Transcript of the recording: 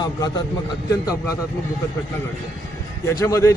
अपघातात्मक, अत्यंत अपघातात्मक दुःखद घटना घडली. याच्यामध्ये.